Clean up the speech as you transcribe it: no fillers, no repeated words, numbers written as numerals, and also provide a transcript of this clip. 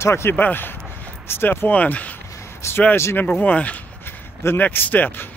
Talk to you about step one, strategy number one, the next step.